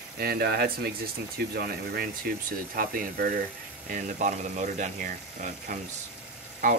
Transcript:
And I had some existing tubes on it, and we ran tubes to the top of the inverter and the bottom of the motor down here. It comes out.